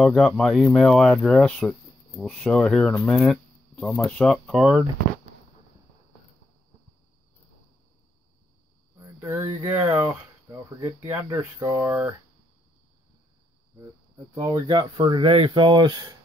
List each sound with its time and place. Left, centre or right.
0.0 s speech: centre
8.9 s speech: centre
14.3 s speech: centre